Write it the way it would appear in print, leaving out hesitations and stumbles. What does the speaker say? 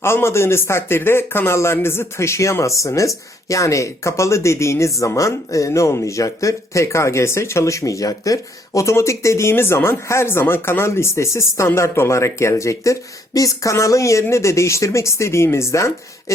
Almadığınız takdirde kanallarınızı taşıyamazsınız. Yani kapalı dediğiniz zaman ne olmayacaktır? TKGS çalışmayacaktır. Otomatik dediğimiz zaman her zaman kanal listesi standart olarak gelecektir. Biz kanalın yerini de değiştirmek istediğimizden